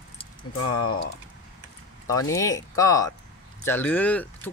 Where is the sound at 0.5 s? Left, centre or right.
Left.